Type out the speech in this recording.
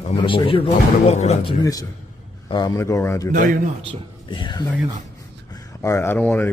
I'm gonna move. You're walking up to me, sir. All right, I'm gonna go around you. Okay? No, you're not, sir. Yeah. No, you're not. All right, I don't want any.